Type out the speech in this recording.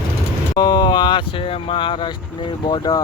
તો આ છે મહારાષ્ટ્રની બોર્ડર.